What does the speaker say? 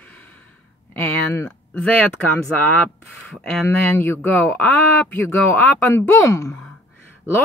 And that comes up, and then you go up, and boom!